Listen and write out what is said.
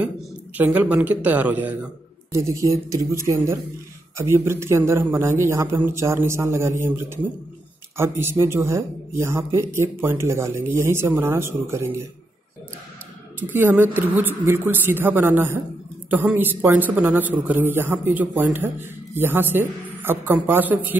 Triangle बन के तैयार हो जाएगा। ये देखिए त्रिभुज के अंदर, अब ये वृत्त के अंदर हम बनाएंगे। यहाँ पे हमने 4 निशान लगा लिए हैं वृत्त में। अब इसमें जो है यहाँ पे एक पॉइंट लगा लेंगे, यहीं से हम बनाना शुरू करेंगे। चूँकि हमें त्रिभुज बिल्कुल सीधा बनाना है तो हम इस पॉइंट से बनाना शुरू करेंगे। यहाँ पे जो पॉइंट है यहाँ से अब कंपास में।